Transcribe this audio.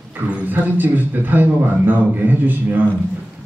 그 사진 찍으실 때 타이머가 안 나오게 해주시면.